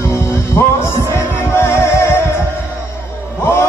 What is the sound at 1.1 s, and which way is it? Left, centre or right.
Music, left.